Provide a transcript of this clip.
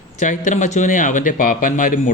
ചൈത്രം മച്ചുവിനെ അവന്റെ പാപ്പാന്മാരും.